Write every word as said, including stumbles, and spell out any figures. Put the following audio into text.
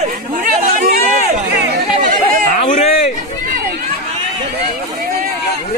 हाँ बुरे।